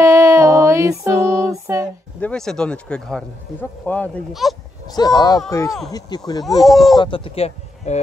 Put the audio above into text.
О Ісусе. Дивися, донечко, як гарно. Сніжок падає, всі гавкають, дітки колядують, а тут тата таке.